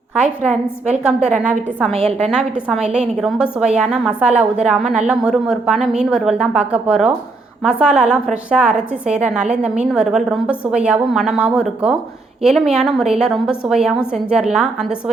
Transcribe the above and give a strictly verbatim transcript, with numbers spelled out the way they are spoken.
Hi friends, welcome to Rena வீட்டு சமையல். ரெனா வீட்டு சமையலில் இன்றைக்கி ரொம்ப சுவையான மசாலா உதிராமல் நல்ல மொறுமொறுப்பான மீன் வறுவல் தான் பார்க்க போகிறோம். மசாலாலாம் ஃப்ரெஷ்ஷாக அரைச்சி செய்கிறனால இந்த மீன் வறுவல் ரொம்ப சுவையாகவும் மணமாகவும் இருக்கும். எளிமையான முறையில் ரொம்ப சுவையாகவும் செஞ்சிடலாம். அந்த சுவை.